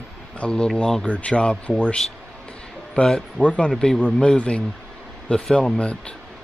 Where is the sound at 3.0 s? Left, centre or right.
Centre.